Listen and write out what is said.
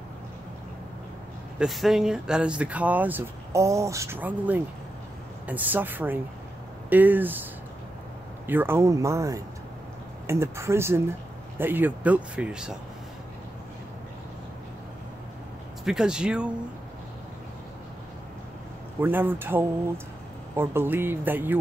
The thing that is the cause of all struggling and suffering is your own mind and the prison that you have built for yourself. It's because you were never told or believed that you